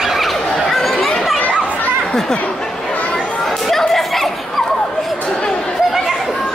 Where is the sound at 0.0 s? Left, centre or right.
Centre.